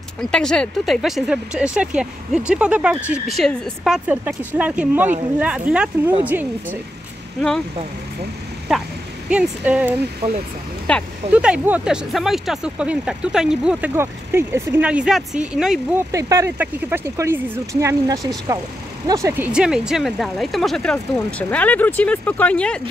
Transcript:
Także tutaj właśnie, szefie, czy podobał Ci się spacer taki szlakiem moich lat młodzieńczych? No. Bardzo. Tak, więc polecamy. Tak, polecamy. Tutaj było też, za moich czasów powiem tak, tutaj nie było tej sygnalizacji, no i było tutaj parę takich właśnie kolizji z uczniami naszej szkoły. No szefie, idziemy, idziemy dalej, to może teraz wyłączymy, ale wrócimy spokojnie.